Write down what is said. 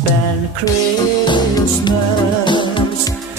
And Christmas.